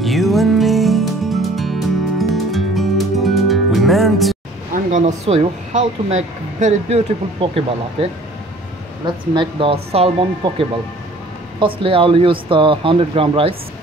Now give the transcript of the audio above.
You and me, we meant to. I'm gonna show you how to make very beautiful poke bowl, okay? Let's make the salmon poke bowl. Firstly, I'll use the 100 gram rice.